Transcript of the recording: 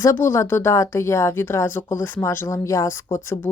Забула додати я відразу, коли смажила м'яско, цибулю.